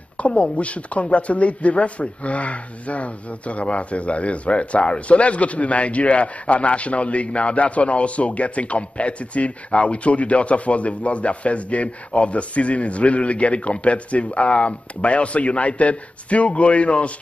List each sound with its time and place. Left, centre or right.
0.2 s speech: left